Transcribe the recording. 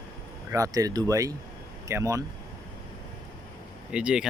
রাতের দুবাই কেমন? এই যে এখানে।